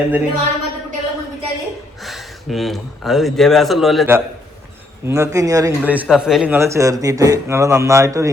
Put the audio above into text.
എന്തിന്? അത് വിദ്യാഭ്യാസം ഉള്ളതല്ല. നിങ്ങൾക്ക് ഇനി ഒരു ഇംഗ്ലീഷ് കഫേയിൽ നിങ്ങളെ ചേർത്തിട്ട് നിങ്ങളെ നന്നായിട്ടൊരു.